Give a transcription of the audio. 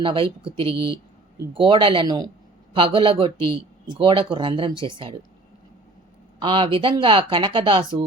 వైపుకు తిరిగి గోడలను పగులగొట్టి గోడకు రంధ్రం చేశాడు. ఆ విధంగా కనకదాసు